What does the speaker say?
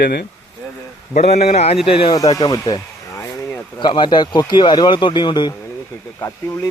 ഇവിടെ തന്നെ അങ്ങനെ ആഞ്ഞിട്ട് അതിനെ ഇതാക്കാൻ പറ്റേ? മറ്റേ കൊക്കി അരിവാള തൊട്ടി കൊണ്ട്. കത്തി ഉള്ളി.